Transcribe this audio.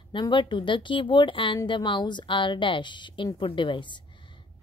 Number 2, the keyboard and the mouse are dash input device.